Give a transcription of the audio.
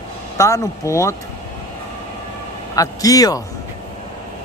Tá no ponto. Aqui, ó.